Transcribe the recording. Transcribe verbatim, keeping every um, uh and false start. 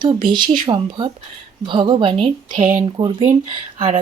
বেশি সম্ভব ভগবানের ধ্যান করবেন। আর।